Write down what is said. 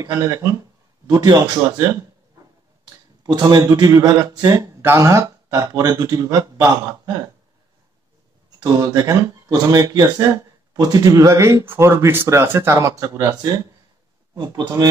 এখানে দেখুন দুটি অংশ আছে। প্রথমে দুটি বিভাগ আছে ডান হাত, তারপরে দুটি বিভাগ বাম হাত। হ্যাঁ, তো দেখেন প্রথমে কি আছে, প্রতিটি বিভাগেই 4 বিটস করে আছে, 4 মাত্রা করে আছে। প্রথমে।